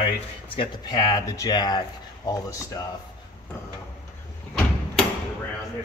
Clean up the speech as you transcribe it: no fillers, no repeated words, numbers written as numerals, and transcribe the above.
It's got the pad, the jack, all the stuff. Around.